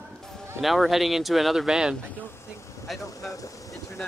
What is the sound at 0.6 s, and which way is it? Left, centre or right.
Speech, centre.